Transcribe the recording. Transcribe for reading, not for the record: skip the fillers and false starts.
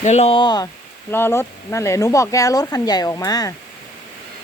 เดี๋ยวรอรถนั่นแหละ หนูบอกแกเอารถคันใหญ่ออกมา